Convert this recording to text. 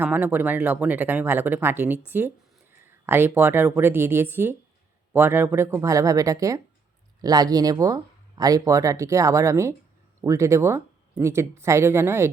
সামান্য পরিমাণে লবণ। এটাকে আমি ভালো করে ফাটিয়ে নিচ্ছি। আর এই পরোটার উপরে দিয়ে দিয়েছি। পরোটার উপরে খুব ভালোভাবে এটাকে লাগিয়ে নেব। আর এই পরোটাটিকে আবার আমি উল্টে দেব, নিচের সাইডেও যেন এই।